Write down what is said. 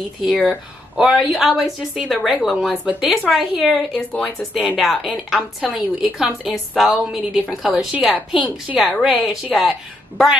Here, or you always just see the regular ones, but this right here is going to stand out, and I'm telling you, it comes in so many different colors. She got pink, she got red, she got brown.